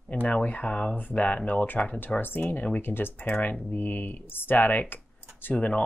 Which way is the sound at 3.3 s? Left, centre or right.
Left.